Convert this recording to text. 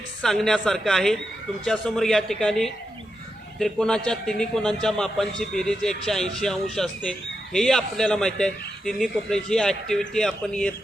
सांगण्यासारखं आहे. तुमच्यासमोर या ठिकाणी त्रिकोणाच्या तिन्ही कोणांच्या मापांची बेरीज 180 अंश असते, हेही आपल्याला माहिती आहे. तिन्ही कोपरे ही ॲक्टिव्हिटी आपण येत.